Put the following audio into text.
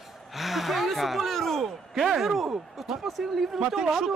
Que é isso, goleiro? Que? Goleiro, eu tô passando livre do teu lado.